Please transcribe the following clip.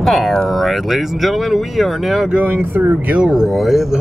All right, ladies and gentlemen, we are now going through Gilroy. The